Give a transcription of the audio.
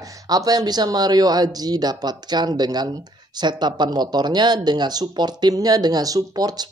Apa yang bisa Mario Aji dapatkan dengan setapan motornya, dengan support timnya, dengan support